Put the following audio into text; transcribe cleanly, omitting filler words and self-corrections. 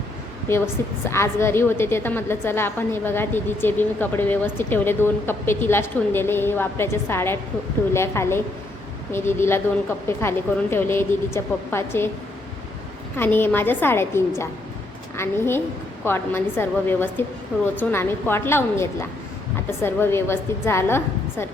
व्यवस्थित आज घरी होते ते, तर म्हटलं चला आपण. हे बघा, दिदीचे बी मी कपडे व्यवस्थित ठेवले. दोन कप्पे तिलाच ठेवून दिले. हे वापराच्या साड्या ठेवल्या खाली. हे दिदीला दोन कप्पे खाली करून ठेवले, हे दिदीच्या पप्पाचे आणि हे माझ्या साड्या तीन चार. आणि हे कॉटमध्ये सर्व व्यवस्थित रोचून आम्ही कॉट लावून घेतला. आता सर्व व्यवस्थित झालं.